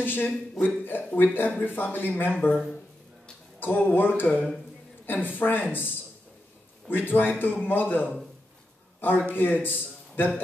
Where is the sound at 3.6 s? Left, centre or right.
Left.